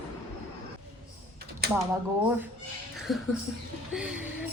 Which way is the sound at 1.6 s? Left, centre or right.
Right.